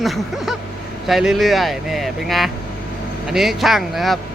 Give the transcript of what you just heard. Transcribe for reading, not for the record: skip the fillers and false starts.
ใช้เรื่อยๆนี่เป็นไง อันนี้ช่างนะครับ